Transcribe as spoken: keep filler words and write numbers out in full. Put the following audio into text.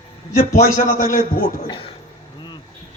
যে পয়সা না থাকলে ভোট হয়।